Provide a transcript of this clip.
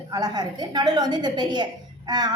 அழகாக இருக்குது. நடுவில் வந்து இந்த பெரிய